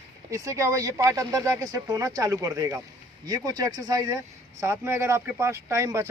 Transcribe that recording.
इससे क्या होगा, ये पार्ट अंदर जाके शिफ्ट होना चालू कर देगा। ये कुछ एक्सरसाइज है। साथ में अगर आपके पास टाइम बचा।